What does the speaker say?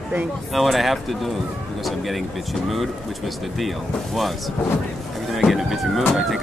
Thanks. Now what I have to do, because I'm getting a bitchy mood, which was the deal, was every time I get in a bitchy mood, I take